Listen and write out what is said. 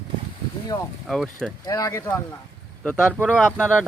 নিয়ম। অবশ্যই। এর আগে তো আর না। তো তারপরেও আপনারা।